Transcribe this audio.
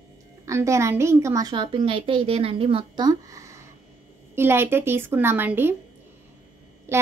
అంతేనండి, ఇంకా మా షాపింగ్ అయితే ఇదేనండి. మొత్తం ఇలా అయితే తీసుకున్నామండి.